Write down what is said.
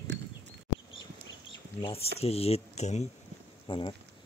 Masjidga yetdim. Mana.